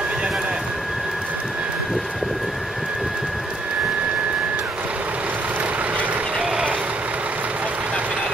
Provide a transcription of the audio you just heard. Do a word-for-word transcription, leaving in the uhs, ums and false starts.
Gyere le!